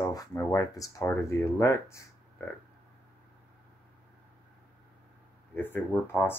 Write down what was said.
My wife is part of the elect, that if it were possible.